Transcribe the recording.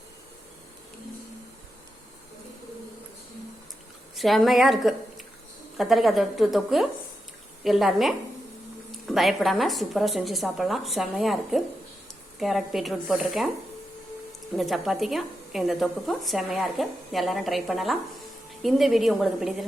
செம்மையாக இருக்குது கத்திரிக்காய் தொக்கு. எல்லாருமே பயப்படாமல் சூப்பராக செஞ்சு சாப்பிட்லாம். செம்மையாக இருக்குது. கேரட் பீட்ரூட் போட்டிருக்கேன். இந்த சப்பாத்திக்கும் இந்த தொக்குக்கும் செம்மையாக இருக்குது. எல்லோரும் ட்ரை பண்ணலாம். இந்த வீடியோ உங்களுக்கு பிடித்திருந்தால்.